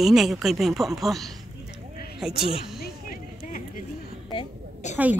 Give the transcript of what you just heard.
Nei kai beng phom phom. Hei chi. Hei.